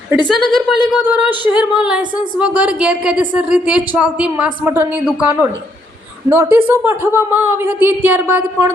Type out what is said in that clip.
ડીસા નગરપાલિકા દ્વારા શહેરમાં લાયસન્સ વગર ગેરકાયદેસર રીતે ચાલતી માંસ મટનની દુકાનોને નોટિસો પાઠવવામાં આવી હતી. ત્યારબાદ પણ.